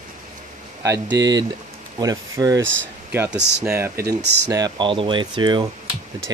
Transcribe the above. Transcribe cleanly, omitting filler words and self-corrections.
I did, when it first got the snap, it didn't snap all the way through. The